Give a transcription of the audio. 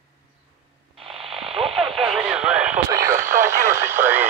Ну, так даже не знаю, что-то еще. 111 проверить.